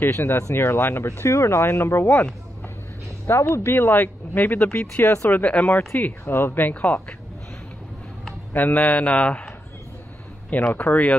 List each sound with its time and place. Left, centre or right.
0.0 s speech: left
0.6 s speech: left
3.5 s speech: left
5.0 s speech: left
5.3 s a man's voice: left
6.7 s a man's voice: left
8.5 s a man's voice: left
10.7 s a man's voice: left